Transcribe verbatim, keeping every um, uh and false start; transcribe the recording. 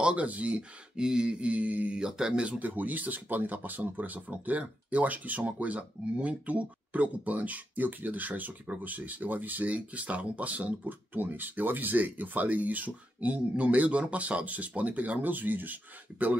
E, e, e até mesmo terroristas que podem estar passando por essa fronteira. Eu acho que isso é uma coisa muito preocupante e eu queria deixar isso aqui para vocês. Eu avisei que estavam passando por túneis. Eu avisei, eu falei isso em, no meio do ano passado. Vocês podem pegar os meus vídeos. E pelo